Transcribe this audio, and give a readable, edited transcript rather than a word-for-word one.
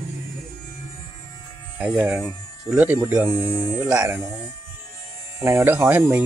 Đấy, giờ chú lướt đi một đường lướt lại là nó, cái này nó đỡ hói hơn mình.